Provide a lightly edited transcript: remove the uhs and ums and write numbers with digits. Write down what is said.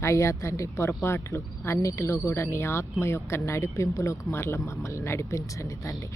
అయ్యా తండ్రి, పొరపాట్లు అన్నిటిలో కూడా నీ ఆత్మ యొక్క నడిపింపులోకి మరల మమ్మల్ని నడిపించండి తండ్రి.